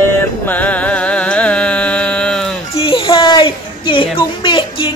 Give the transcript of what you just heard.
Em mà. Chị hai, chị cũng biết chuyện.